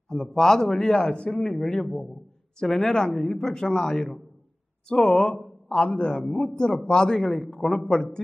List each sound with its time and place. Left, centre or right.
0.1 s a man's voice: centre
6.5 s a man's voice: centre